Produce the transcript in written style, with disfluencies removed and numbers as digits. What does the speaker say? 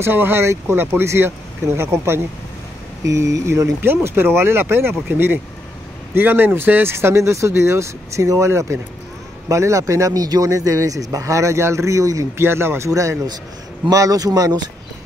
A bajar ahí con la policía que nos acompañe y lo limpiamos, pero vale la pena porque miren, díganme ustedes que están viendo estos videos si no vale la pena. Vale la pena millones de veces bajar allá al río y limpiar la basura de los malos humanos.